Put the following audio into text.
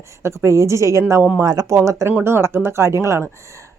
ഇതൊക്കെ പേജ് ചെയ്യുന്നവന്മാരുടെ പോങ്ങത്തരം കൊണ്ട് നടക്കുന്ന കാര്യങ്ങളാണ്.